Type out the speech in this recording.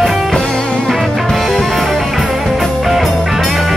(no speech)